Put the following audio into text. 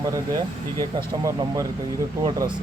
ಇದೆ, ಹೀಗೆ customer number ಇದೆ. ಇದು ಟು ಅಡ್ರೆಸ್.